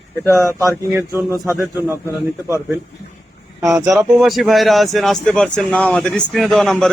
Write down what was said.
এটা পার্কিং এর জন্য, ছাদের জন্য আপনারা নিতে পারবেন। যারা প্রবাসী ভাইরা আছেন, আসতে পারছেন না, আমাদের স্ক্রিনে দেওয়া নাম্বারে।